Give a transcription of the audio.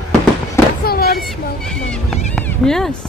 That's a lot of smoke, Mama. Yes.